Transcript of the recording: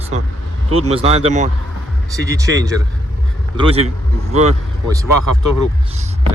Тут ми знайдемо CD Changer. Друзі, в ось ВАГ Автогруп.